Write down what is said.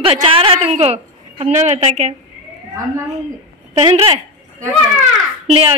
बचा रहा तुमको। अपना बता क्या पहन रहा है? ले आओ।